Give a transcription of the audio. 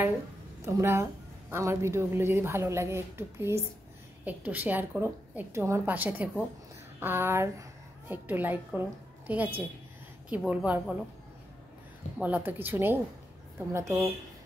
আর তোমরা আমার ভিডিওগুলো যদি ভালো লাগে একটু প্লিজ একটু শেয়ার করো, একটু আমার পাশে থেকো, আর একটু লাইক করো, ঠিক আছে? কি বলবো আর বলো, বলা তো কিছু নেই। তোমরা তো।